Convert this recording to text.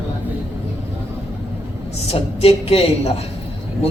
ಸದ್ಯಕ್ಕೆ ಇಲ್ಲ.